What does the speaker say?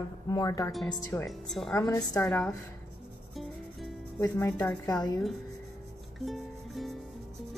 More darkness to it. So I'm going to start off with my dark value.